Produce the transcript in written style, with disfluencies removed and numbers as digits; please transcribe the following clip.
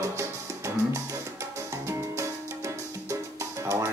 I want.